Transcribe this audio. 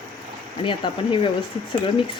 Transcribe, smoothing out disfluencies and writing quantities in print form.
आणि आता आपण हे व्यवस्थित सगळं मिक्स.